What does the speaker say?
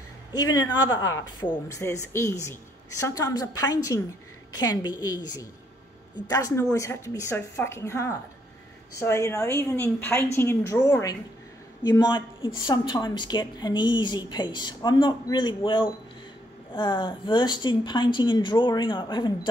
Even in other art forms, there's easy. Sometimes a painting can be easy. It doesn't always have to be so fucking hard. So, you know, even in painting and drawing, you might sometimes get an easy piece. I'm not really well versed in painting and drawing. I haven't